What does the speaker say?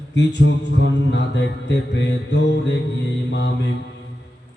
কিছুক্ষণ না দেখতে পেয়ে দৌড়ে গিয়ে ইমামে।